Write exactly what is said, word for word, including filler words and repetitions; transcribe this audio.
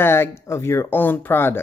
Tag of your own product.